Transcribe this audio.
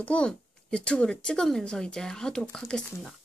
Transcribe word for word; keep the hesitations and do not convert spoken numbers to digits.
유튜브를 찍으면서 이제 하도록 하겠습니다.